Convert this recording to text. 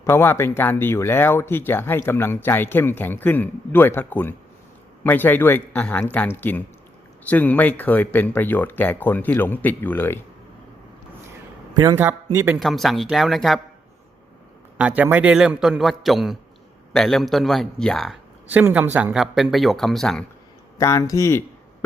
เพราะว่าเป็นการดีอยู่แล้วที่จะให้กำลังใจเข้มแข็งขึ้นด้วยพระคุณ ไม่ใช่ด้วยอาหารการกิน ซึ่งไม่เคยเป็นประโยชน์แก่คนที่หลงติดอยู่เลย พี่น้องครับนี่เป็นคำสั่งอีกแล้วนะครับ อาจจะไม่ได้เริ่มต้นว่าจง แต่เริ่มต้นว่าอย่า ซึ่งเป็นคำสั่งครับเป็นประโยคคำสั่ง การที่